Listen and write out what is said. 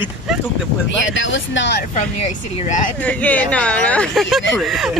Took the first bite. Yeah, that was not from New York City Rat. Okay, no.